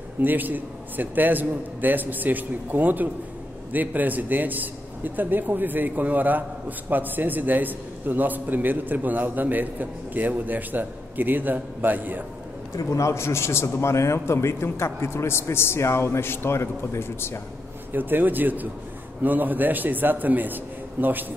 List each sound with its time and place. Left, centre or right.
0.2 s a man's voice: right
12.7 s a man's voice: left
17.9 s a man's voice: right